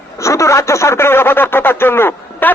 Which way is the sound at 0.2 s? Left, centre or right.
Left.